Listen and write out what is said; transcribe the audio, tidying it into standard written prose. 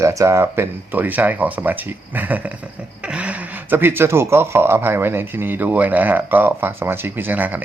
จะเป็นตัวที่ใช่ของสมาชิก จะผิดจะถูกก็ขออภัยไว้ในที่นี้ด้วยนะฮะ ก็ฝากสมาชิกพิจารณากัน